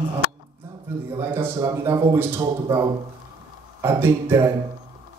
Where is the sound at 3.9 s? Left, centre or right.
Right.